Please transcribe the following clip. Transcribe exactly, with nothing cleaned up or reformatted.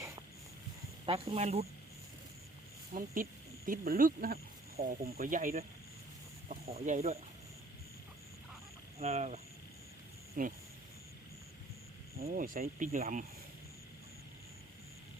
ตักขึ้นมารุด มันติดติดบลึกนะครับคอผมก็ใหญ่ด้วย ตะขอใหญ่ด้วย นี่ โอ้ยใช้ปิ้งลำ